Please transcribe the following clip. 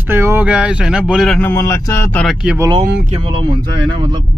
त्यस्तै हो गाइस हैन, बोलिराख्न मन लाग्छ तर के बोलाउँ के बोलाउँ हुन्छ हैन। मतलब।